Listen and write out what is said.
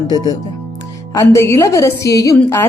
அந்த இளவரசியையும்.